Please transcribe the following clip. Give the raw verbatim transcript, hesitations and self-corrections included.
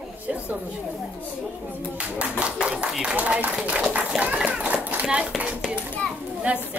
Все, солнышко? Спасибо. Молодец. Настя, иди. Настя.